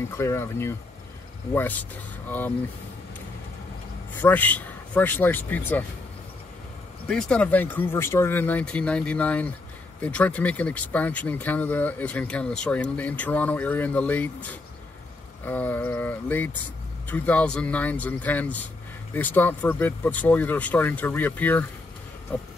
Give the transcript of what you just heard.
Clair Avenue West. Freshslice Pizza. Based out of Vancouver, started in 1999. They tried to make an expansion in Canada, in Toronto area in the late 2009s and 10s. They stopped for a bit, but slowly they're starting to reappear.